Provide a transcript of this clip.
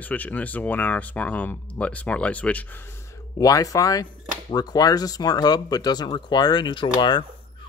Switch, and this is a 1 hour smart home smart light switch. Wi-Fi requires a smart hub, but doesn't require a neutral wire.